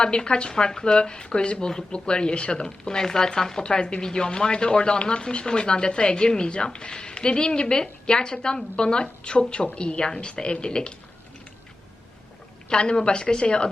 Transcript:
Birkaç farklı psikoloji bozuklukları yaşadım. Bunları zaten o tarz bir videom vardı. Orada anlatmıştım. O yüzden detaya girmeyeceğim. Dediğim gibi gerçekten bana çok çok iyi gelmişti evlilik. Kendimi başka şeye